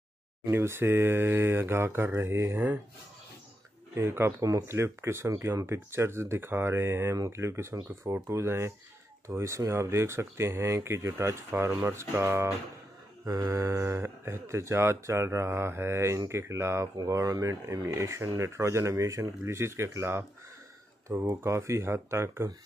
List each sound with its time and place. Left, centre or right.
0.5 s speech: right
3.9 s speech: right
16.9 s speech: right